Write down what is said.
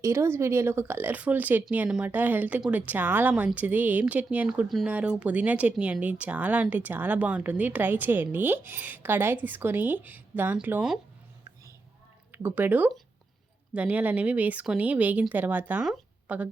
ఈరోజు వీడియోలో ఒక కలర్ఫుల్ చట్నీ అనమాట. హెల్త్ కూడా చాలా మంచిది. ఏం చట్నీ అనుకుంటున్నారు? పుదీనా చట్నీ అండి. చాలా అంటే చాలా బాగుంటుంది, ట్రై చేయండి. కడాయి తీసుకొని దాంట్లో గుప్పెడు ధనియాలు అనేవి వేసుకొని వేగిన తర్వాత పక్కకు.